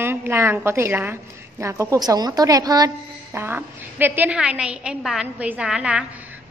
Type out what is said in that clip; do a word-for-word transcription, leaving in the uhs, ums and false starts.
Làng có thể là, là có cuộc sống tốt đẹp hơn. Đó. Về tiên hài này em bán với giá là.